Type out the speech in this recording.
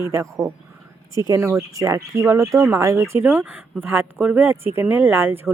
এই দেখো চিকেন হচ্ছে। আর কি বলো তো, মা ভেবেছিল ভাত করবে আর চিকেনের লাল ঝোল।